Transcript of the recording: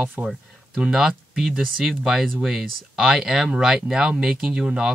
Do not be deceived by his ways. I am right now making you an offer.